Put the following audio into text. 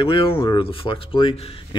Wheel or the Flexplate.